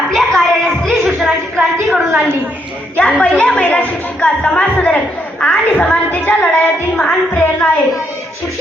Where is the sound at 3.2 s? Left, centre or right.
Left.